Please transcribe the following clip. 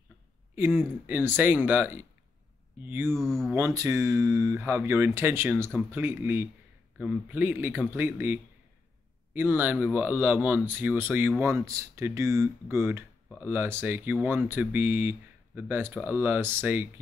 In saying that, you want to have your intentions completely, completely, completely in line with what Allah wants you. So you want to do good for Allah's sake. You want to be the best for Allah's sake.